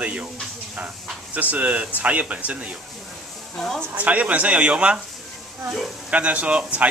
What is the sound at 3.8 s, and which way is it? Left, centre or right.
Speech, right.